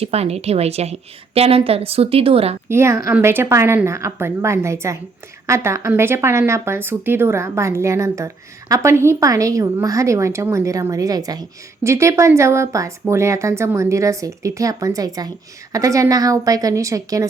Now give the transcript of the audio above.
पाने ठेवायची आहे. त्यानंतर सुती दोरा या आंब्याच्या पानांना आपण बांधायचा आहे. आता आंब्याच्या पानांना आपण सुती दोरा बांधल्यानंतर आपण ही पाने घेऊन महादेवांच्या मंदिरामध्ये जायचं आहे. जिथे पण जवळपास भोलेनाथांचं मंदिर असेल तिथे आपण जायचं आहे. आता ज्यांना हा उपाय करणे शक्य नसेल.